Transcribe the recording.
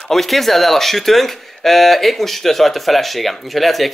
Amúgy képzeld el, a sütőnk, épp most sütött rajta a feleségem, úgyhogy lehet, hogy egy